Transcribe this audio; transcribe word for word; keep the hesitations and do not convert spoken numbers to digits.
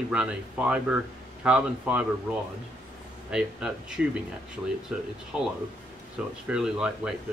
Run a fiber, carbon fiber rod, a, a tubing actually, it's a, it's hollow, so it's fairly lightweight, but